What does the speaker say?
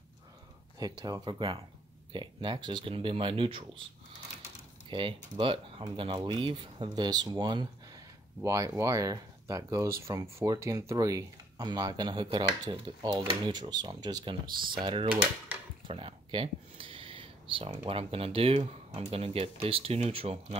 Pigtail for ground. Okay, next is going to be my neutrals. Okay, but I'm going to leave this one white wire that goes from 14.3. I'm not going to hook it up to all the neutrals, so I'm just going to set it away for now. Okay, so what I'm going to do, I'm going to get this two neutral, and